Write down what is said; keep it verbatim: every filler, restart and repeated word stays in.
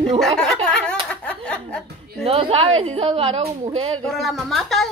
No sabe si sos varón o mujer. Pero la mamá está.